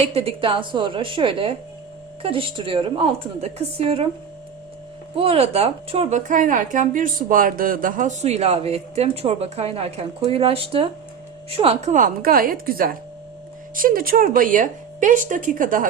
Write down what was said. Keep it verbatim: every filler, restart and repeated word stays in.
Ekledikten sonra şöyle karıştırıyorum. Altını da kısıyorum. Bu arada çorba kaynarken bir su bardağı daha su ilave ettim. Çorba kaynarken koyulaştı. Şu an kıvamı gayet güzel. Şimdi çorbayı beş dakika daha